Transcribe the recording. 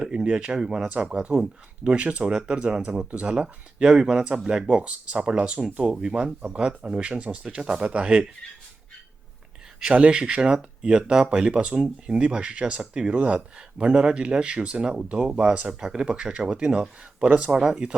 इंडियाच्या विमानाचा अपघात होऊन 274 जणांचा मृत्यू झाला. या विमानाचा ब्लॅक बॉक्स सापडला असून तो विमान अपघात अन्वेषण संस्थेच्या ताब्यात आहे. शालेय शिक्षणात इयत्ता पहिलीपासून हिंदी भाषेच्या सक्तीविरोधात भंडारा जिल्ह्यात शिवसेना उद्धव बाळासाहेब ठाकरे पक्षाच्या वतीनं परसवाडा इथं.